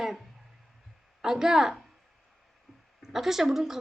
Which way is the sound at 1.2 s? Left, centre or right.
Centre.